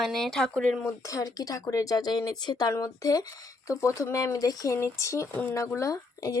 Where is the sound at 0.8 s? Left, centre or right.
Left.